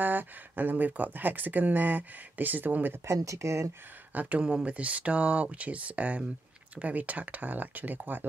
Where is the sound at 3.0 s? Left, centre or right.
Right.